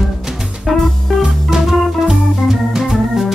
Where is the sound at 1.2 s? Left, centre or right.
Centre.